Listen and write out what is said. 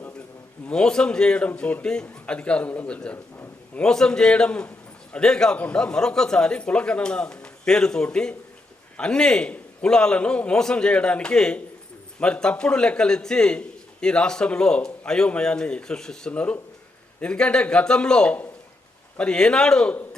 మోసం చేయడంతో అధికారంలోకి వచ్చారు. మోసం చేయడం అదే కాకుండా మరొకసారి కులగణన పేరుతోటి అన్ని కులాలను మోసం చేయడానికి మరి తప్పుడు లెక్కలిచ్చి ఈ రాష్ట్రంలో అయోమయాన్ని సృష్టిస్తున్నారు. ఎందుకంటే గతంలో మరి ఏనాడు